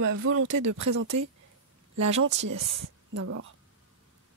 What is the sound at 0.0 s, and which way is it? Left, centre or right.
Speech, right.